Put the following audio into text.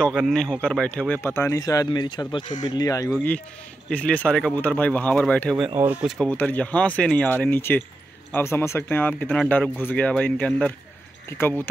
चौकन्ने होकर बैठे हुए, पता नहीं शायद मेरी छत पर बिल्ली आई होगी, इसलिए सारे कबूतर भाई वहाँ पर बैठे हुए हैं और कुछ कबूतर यहाँ से नहीं आ रहे नीचे। आप समझ सकते हैं आप कितना डर घुस गया भाई इनके अंदर कि कबूतर।